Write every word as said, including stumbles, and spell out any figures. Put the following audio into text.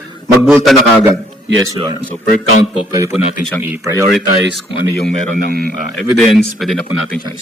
Magbulta na kagad. Yes, Your Honor. So per count po, pwede po natin siyang i-prioritize kung ano yung meron ng uh, evidence, pwede na po natin siyang.